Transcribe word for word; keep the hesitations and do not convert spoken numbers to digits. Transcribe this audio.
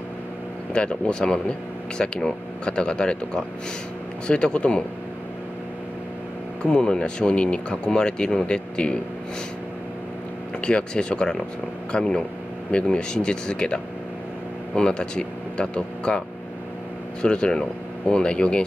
誰の王様のね、妃の方が誰とか、そういったことも雲のような証人に囲まれているのでっていう、旧約聖書からのその神の恵みを信じ続けた女たちだとか、それぞれの王な預言。